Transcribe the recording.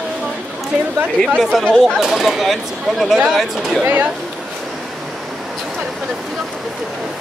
Wir heben das dann hoch, dann kommen noch Leute rein zu dir. Ja, ja.